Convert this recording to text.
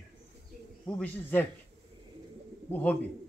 Bu bir şey zevk. Bu hobi.